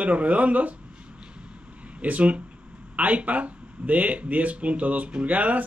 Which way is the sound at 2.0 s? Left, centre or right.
Right.